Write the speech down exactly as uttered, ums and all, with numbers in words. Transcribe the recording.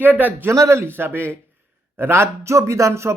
General হিসাবে রাজ্য বিধানসভা।